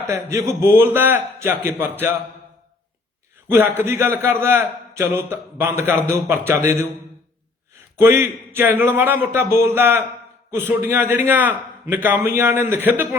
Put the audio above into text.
ہے۔ جے کوئی بولدا، چک کے پرچہ۔ کوئی حق دی گل کردا، چلو بند کر دیو، پرچہ دے دیو۔ کوئی چینل ماڑا موٹا بولدا، کوئی تہاڈیاں جیہڑیاں ناکامیاں نیں، نکھدھ۔